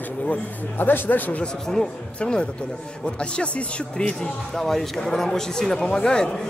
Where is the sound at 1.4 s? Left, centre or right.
Centre.